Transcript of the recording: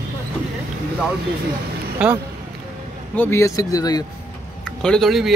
Without देसी। हाँ वो BS6 जैसा ही है, थोड़ी थोड़ी।